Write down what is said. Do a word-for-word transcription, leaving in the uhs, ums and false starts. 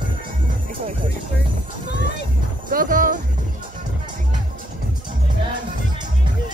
Go, go.